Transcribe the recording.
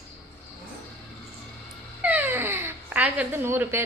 பார்க்குறது 100 பேர்.